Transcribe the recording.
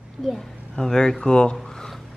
Yeah. Oh, very cool.